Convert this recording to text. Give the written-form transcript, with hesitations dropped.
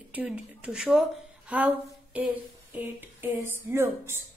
to show how it is looks.